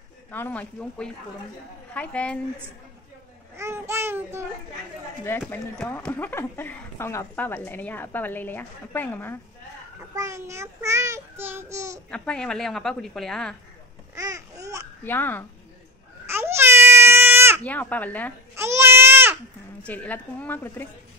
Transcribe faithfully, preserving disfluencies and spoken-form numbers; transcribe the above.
நானும் மகியும் கோயிலுக்கு போகிறோம். Hi friends, back பண்ணிட்டோம். அவங்க அப்பா வரல இல்லையா? அப்பா வரல இல்லையா? அப்பா எங்கம்மா? அப்பா ஏன் வரலையா? அவங்க அப்பா கூட்டிகிட்டு போகலையா? ஏன் ஏன் அப்பா வரல? ம், சரி, எல்லாத்துக்கும் உம்மா கொடுத்துரு.